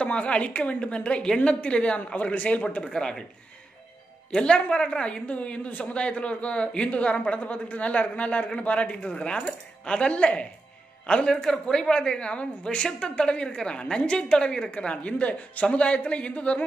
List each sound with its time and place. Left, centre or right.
0.0 s a man's voice: left
2.8 s a woman's voice: centre
4.3 s a man's voice: centre; by 5.9 s left
5.9 s a man's voice: left